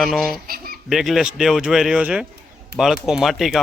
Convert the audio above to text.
નો bagless day ઉજવાઈ રહ્યો છે. બાળકો માટી કામ.